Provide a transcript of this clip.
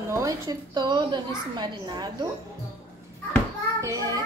Noite toda nesse marinado.